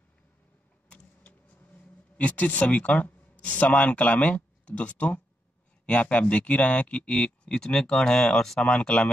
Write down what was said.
स्थित सभी कण समान कला में। तो दोस्तों यहाँ पे आप देख ही रहे हैं कि एक इतने कण हैं और समान कला में।